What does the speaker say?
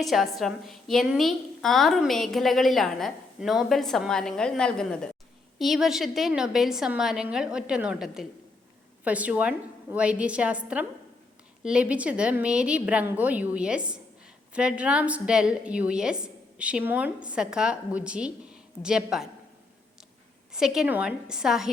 ശാസ്ത്രം എന്നീ ആറു മേഖലകളിലാണ് നോബൽ സമ്മാനങ്ങൾ നൽകുന്നത്. ഈ വർഷത്തെ നൊബേൽ സമ്മാനങ്ങൾ ഒറ്റനോട്ടത്തിൽ. ഫസ്റ്റ് വൺ, വൈദ്യശാസ്ത്രം. ലഭിച്ചത് Mary Brunkow, US, Fred Ramsdell, US, Shimon Sakaguchi, Japan. Second one, സാഹിത്യം.